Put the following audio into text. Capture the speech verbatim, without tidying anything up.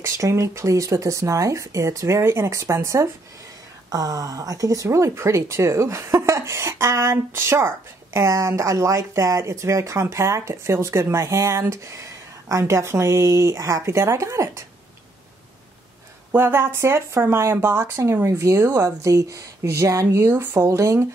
Extremely pleased with this knife. It's very inexpensive. Uh, I think it's really pretty too, and sharp. And I like that it's very compact. It feels good in my hand. I'm definitely happy that I got it. Well, that's it for my unboxing and review of the Janiu folding